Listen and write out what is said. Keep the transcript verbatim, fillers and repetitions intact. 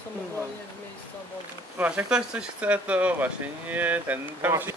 Samowolnie z miejsca obozu. Właśnie, jak ktoś coś chce, to właśnie, nie ten... Tam Właśnie.